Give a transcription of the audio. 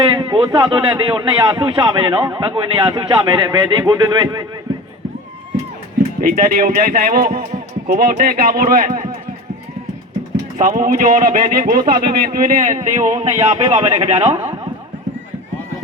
ကိုစသွင်းတဲ့တင်းကို200ဆုချမယ်နော်။ဘတ်ငွေ200ဆုချမယ်တဲ့ဘယ်တင်းကိုသွင်းသွင်းပိတ်သက်တွေကိုမြိုင်ဆိုင်ဖို့ကိုပေါက်တဲ့ကဖို့အတွက်ဆောင်မှုဦးကျော်တော့ဘယ်တင်းကိုစသွင်းသွင်းသွင်းတဲ့တင်းကို200ပေးပါမယ်တဲ့ခင်ဗျာနော်။